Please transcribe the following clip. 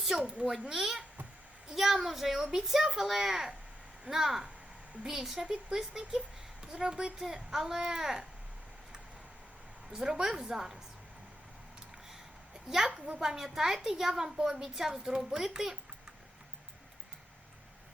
Сьогодні я, може, і обіцяв, але на більше підписників зробити, але зробив зараз. Як ви пам'ятаєте, я вам пообіцяв зробити.